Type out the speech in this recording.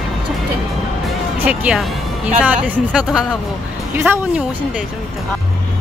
좋게. 이 새끼야. 인사도 안 하고. 유사모님 오신대 좀 이따.